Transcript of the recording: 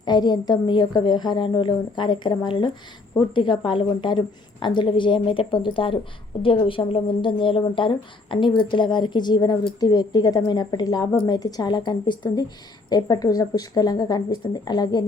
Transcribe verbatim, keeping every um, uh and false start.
ధైర్యంతో మీ యొక్క వ్యవహారాలలో, కార్యక్రమాలలో పూర్తిగా పాల్గొంటారు. అందులో విజయం అయితే పొందుతారు. ఉద్యోగ విషయంలో ముందంజలో ఉంటారు. అన్ని వృత్తుల వారికి జీవన వృత్తి వ్యక్తిగతమైనప్పటి లాభం అయితే చాలా కనిపిస్తుంది. రేపటి రోజున పుష్కలంగా కనిపిస్తుంది. అలాగే.